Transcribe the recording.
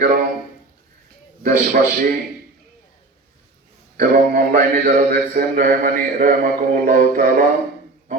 দেশবাসী এবং অনলাইনে যারা দেখছেন, রহমাকুমুল্লাহ তাআলা।